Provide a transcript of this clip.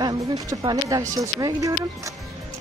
Ben bugün kütüphaneye ders çalışmaya gidiyorum.